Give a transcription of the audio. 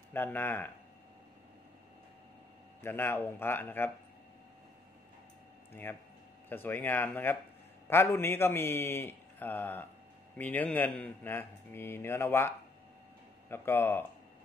ด้านหน้าองค์พระนะครับ นี่ครับจะสวยงามนะครับ พระรุ่นนี้ก็มีเนื้อเงินนะมีเนื้อนวะ แล้วก็